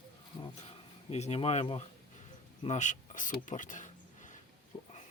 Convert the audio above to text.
От. І знімаємо наш супорт.